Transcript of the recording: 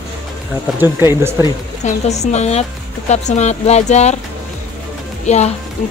Terjun ke industri. Jangan terus semangat, tetap semangat belajar. Ya.